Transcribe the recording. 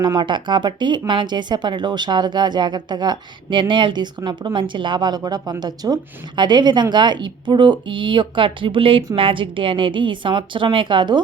అన్నమాట. కాబట్టి మనం చేసే పనిలో హుషారుగా జాగ్రత్తగా నిర్ణయాలు తీసుకున్నప్పుడు మంచి లాభాలు కూడా పొందొచ్చు. అదేవిధంగా ఇప్పుడు ఈ యొక్క 888 మ్యాజిక్ డే అనేది ఈ సంవత్సరమే కాదు.